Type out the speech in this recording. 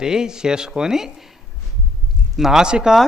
చేసుకొని నాసికా.